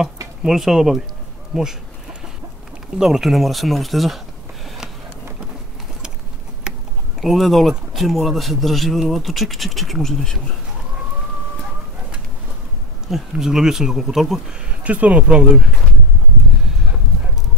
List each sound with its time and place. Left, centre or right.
0.4 s speech: centre
3.0 s speech: centre
6.7 s a sound: centre
7.2 s speech: centre
13.1 s speech: centre
14.8 s speech: centre